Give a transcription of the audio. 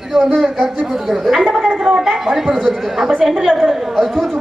இது வந்து கர்ச்சிப் வச்சுக்கிறது. அந்த பக்கம் இருக்கிற ஓட்டை மணிப்பரிசு வச்சுக்கிறது. அப்ப சென்டர்ல இருக்கிறது அது சூச்சு.